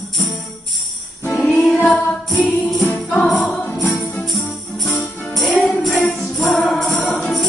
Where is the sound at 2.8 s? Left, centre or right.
Left.